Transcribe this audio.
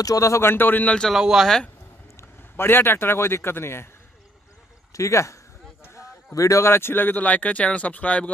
1400 घंटे ओरिजिनल चला हुआ है, बढ़िया ट्रैक्टर है, कोई दिक्कत नहीं है। ठीक है, वीडियो अगर अच्छी लगी तो लाइक करें, चैनल सब्सक्राइब करो।